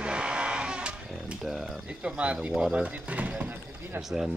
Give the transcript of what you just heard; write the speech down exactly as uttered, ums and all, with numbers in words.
And, uh, and the water is then.